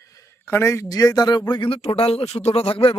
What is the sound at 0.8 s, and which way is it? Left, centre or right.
Speech, left.